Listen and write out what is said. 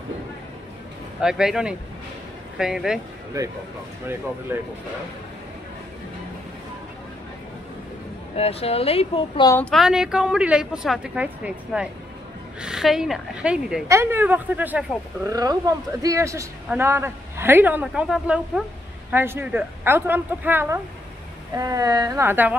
Ik weet nog niet. Geen idee. Een lepelplant. Wanneer komen de lepels uit? Dat is een lepelplant. Wanneer komen die lepels uit? Ik weet het niet. Nee. Geen idee. En nu wacht ik dus even op Ro, want die is dus naar de hele andere kant aan het lopen. Hij is nu de auto aan het ophalen. Nou, daar